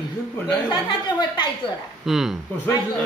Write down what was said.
本身他就会带着啦。我随时都。